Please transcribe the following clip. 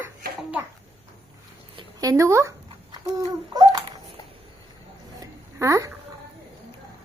ఎందుకు? ఆ?